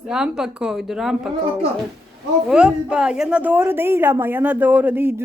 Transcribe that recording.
Rampa koydu, rampa koydu. Atla. Aferin. Hoppa, yana doğru değil ama yana doğru değil.